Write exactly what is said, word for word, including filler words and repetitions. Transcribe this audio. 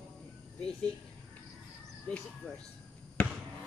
Basic. Basic first.